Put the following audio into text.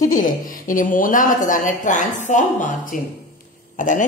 കിട്ടിയില്ലേ? ഇനി മൂന്നാമത്തതാണ് transform margin. അതാണ്.